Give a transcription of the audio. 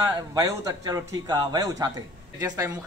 ويو ته چلو ٺيڪ آ، ويو ڇا تي؟ جيستائين مون.